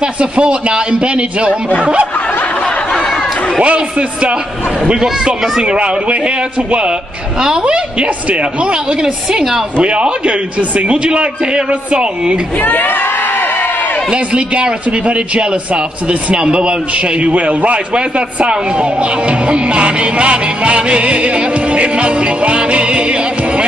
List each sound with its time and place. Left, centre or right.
0.0 s a man's voice: right
3.6 s a man's voice: right
5.0 s speech: centre
5.6 s a man's voice: right
7.3 s a man's voice: centre
9.8 s a man's voice: right
12.6 s crowd: left
14.1 s a man's voice: right